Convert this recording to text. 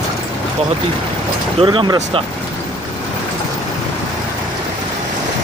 बहुत ही दुर्गम रास्ता।